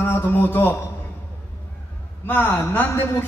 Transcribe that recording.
なと思うと、まあ何でも。